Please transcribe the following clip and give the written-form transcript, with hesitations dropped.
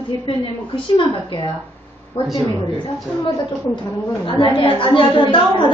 대표님은 글씨만 바뀌어요. 뭐 때문에 그러죠? 책마다 조금 다른 건 아니, 아니, 아니, 다운.